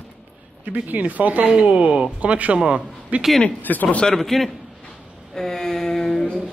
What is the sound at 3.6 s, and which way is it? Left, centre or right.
Speech, left.